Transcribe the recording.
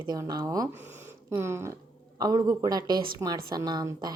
ನಾವು. ಅವಳಿಗೂ ಕೂಡ ಟೇಸ್ಟ್ ಮಾಡ್ಸೋಣ ಅಂತ.